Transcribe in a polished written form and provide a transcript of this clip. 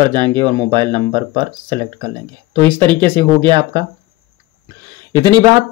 पर जाएंगे और मोबाइल नंबर पर सेलेक्ट कर लेंगे। तो इस तरीके से हो गया आपका। इतनी बात।